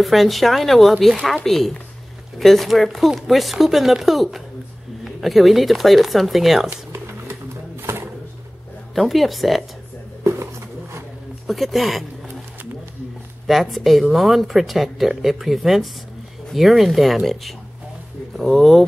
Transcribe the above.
Friend Shyna will be happy because we're scooping the poop. Okay, we need to play with something else. Don't be upset. Look at that. That's a lawn protector. It prevents urine damage. Oh.